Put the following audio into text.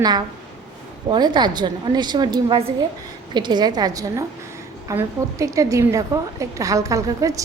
না পড়ে তার জন্য। অনেক সময় ডিম ভাজতে গিয়ে ফেটে যায়, তার জন্য আমি প্রত্যেকটা ডিম দেখো একটু হালকা হালকা করে।